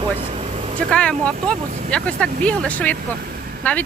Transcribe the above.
Ось. Чекаємо автобус. Якось так бігли швидко. Навіть.